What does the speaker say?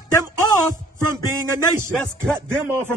Them off from being a nation. Let's cut them off from